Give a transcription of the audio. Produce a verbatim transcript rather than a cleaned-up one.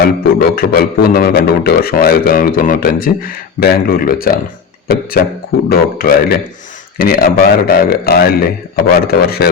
Palpu, doctor പൽപ്പുവും തമ്മിൽ കണ്ടുമുട്ടിയ വർഷം ആയിരത്തി തൊള്ളായിരത്തി തൊണ്ണൂറ്റഞ്ച് ബാംഗ്ലൂരിൽ വെച്ചാണ്. ഇപ്പൊ ചക്കു ഡോക്ടറായില്ലേ? ഇനി അപാര ആയല്ലേ? അപ്പൊ അടുത്ത വർഷം.